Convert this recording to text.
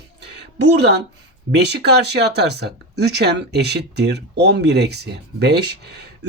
Buradan 5'i karşıya atarsak 3m eşittir 11 eksi 5.